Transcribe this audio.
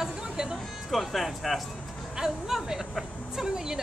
How's it going, Kendall? It's going fantastic. I love it. Tell me what you know.